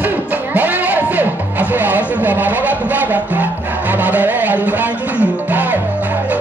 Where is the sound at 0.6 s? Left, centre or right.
Right.